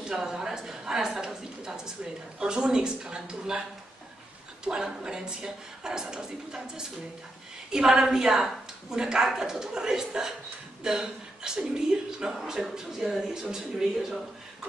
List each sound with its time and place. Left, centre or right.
0.0 s a woman's voice: centre
4.6 s a woman's voice: centre